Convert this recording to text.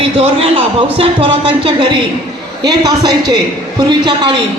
जोरव्याला भाऊसाहेब थोरातांच्या घरी येत असायचे पूर्वीच्या काळी.